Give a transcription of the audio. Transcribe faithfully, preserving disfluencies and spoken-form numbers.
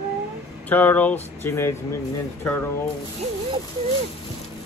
Turtles, Teenage Mutant Ninja Turtles.